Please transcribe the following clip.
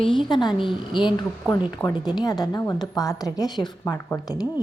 ಈಗ ನಾನು ಏನು ರುಬ್ಕೊಂಡು ಇಟ್ಕೊಂಡಿದ್ದೀನಿ ಅದನ್ನು ಒಂದು ಪಾತ್ರೆಗೆ ಶಿಫ್ಟ್ ಮಾಡ್ಕೊಳ್ತೀನಿ.